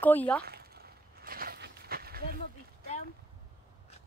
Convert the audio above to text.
Skoja. Vem har byggt den?